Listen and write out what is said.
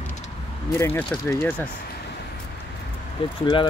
Miren estas bellezas. Qué chulada.